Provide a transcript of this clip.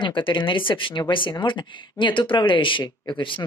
который на ресепшене у бассейна, можно? Нет, управляющий. Я говорю, в смысле?